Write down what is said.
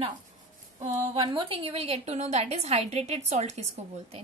Now one more thing you will get to know, that is hydrated salt किसको बोलते हैं।